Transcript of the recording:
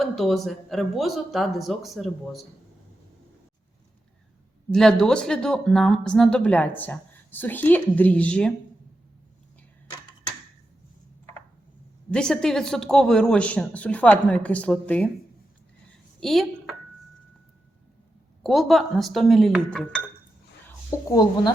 Пентози, рибозу та дезоксирибозу. Для досліду нам знадобляться сухі дріжджі, 10% розчин сульфатної кислоти і колба на 100 мл. У колбу на